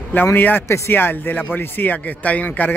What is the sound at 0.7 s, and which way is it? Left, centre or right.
Speech, left.